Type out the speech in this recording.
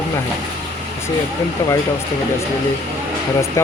आहे. असे अत्यंत वाईट अवस्थेमध्ये असलेले रस्त्या.